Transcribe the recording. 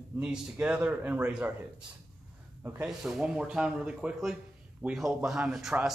Knees together and raise our hips. Okay, so one more time really quickly. We hold behind the